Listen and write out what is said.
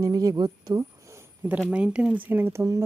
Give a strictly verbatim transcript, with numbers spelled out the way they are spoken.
ನಿಮಗೆ ಗೊತ್ತು, ಇದರ ಮೈಂಟೆನೆನ್ಸ್ಗೆ ನನಗೆ ತುಂಬ.